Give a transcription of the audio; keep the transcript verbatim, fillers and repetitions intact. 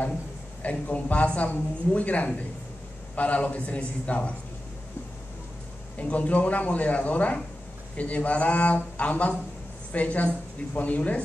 Encompasa muy grande para lo que se necesitaba. Encontró una moderadora que llevara ambas fechas disponibles.